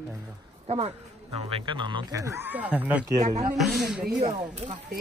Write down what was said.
Toma. Não, vem cá não, não quero. Não quero.